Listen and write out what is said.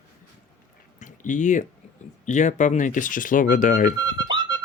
І є певне якесь число VDI.